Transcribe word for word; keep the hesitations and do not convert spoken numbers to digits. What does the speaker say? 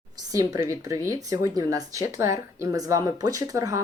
Всім привіт-привіт! Сьогодні в нас четверг, і ми з вами по четвергам.